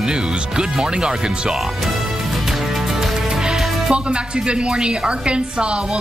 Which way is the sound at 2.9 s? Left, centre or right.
Centre.